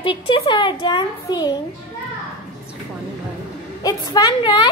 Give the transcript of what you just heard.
Pictures are dancing. It's fun, right? It's fun, right?